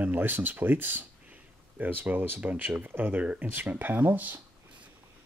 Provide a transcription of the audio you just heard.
License plates, as well as a bunch of other instrument panels.